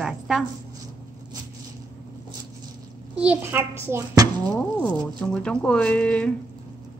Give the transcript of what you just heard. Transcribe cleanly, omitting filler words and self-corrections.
왔어? 이게 바퀴야. 오, 동글동글.